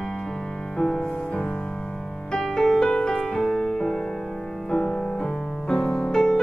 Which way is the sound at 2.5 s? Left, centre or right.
Centre.